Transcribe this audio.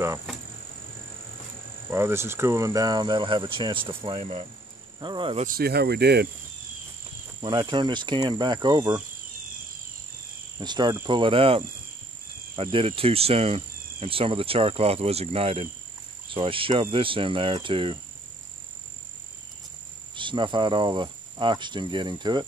So while this is cooling down, that'll have a chance to flame up. All right, let's see how we did. When I turned this can back over and started to pull it out, I did it too soon and some of the char cloth was ignited. So I shoved this in there to snuff out all the oxygen getting to it.